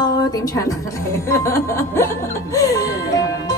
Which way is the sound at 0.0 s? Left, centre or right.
Centre.